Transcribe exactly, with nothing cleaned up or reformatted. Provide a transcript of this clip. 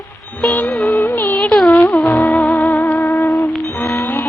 പിന്നിടുവാൻ.